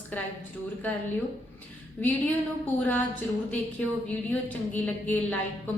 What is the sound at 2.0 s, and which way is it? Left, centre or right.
Speech, centre.